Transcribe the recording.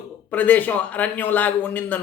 ప్రదేశం అరణ్యంలాగా ఉండింది.